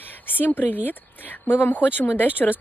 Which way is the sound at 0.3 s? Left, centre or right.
Left.